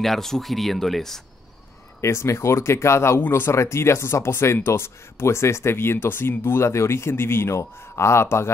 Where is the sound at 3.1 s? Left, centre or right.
Left.